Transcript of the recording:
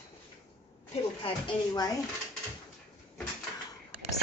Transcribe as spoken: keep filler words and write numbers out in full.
Pebble pad anyway.